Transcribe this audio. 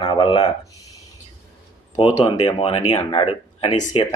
నా వల్ల పోతోందేమోనని అన్నాడు అని సీత.